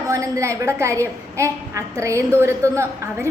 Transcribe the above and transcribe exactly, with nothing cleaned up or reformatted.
മോനെന്തിനാ ഇവിടെ കാര്യം? ഏ, അത്രയും ദൂരത്തുനിന്ന് അവർ.